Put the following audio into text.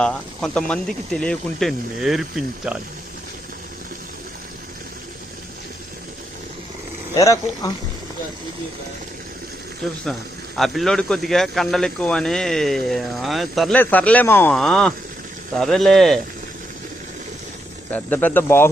కొంతమందికి తెలియకుంటే నేర్పించాలి. ఏరాకు చూపిస్తున్నా. ఆ పిల్లోడి కొద్దిగా కండలు ఎక్కువ అని. సర్లే సర్లే మావా, సరేలే. పెద్ద పెద్ద బాహు.